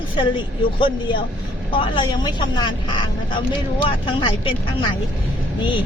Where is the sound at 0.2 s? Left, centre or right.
Left.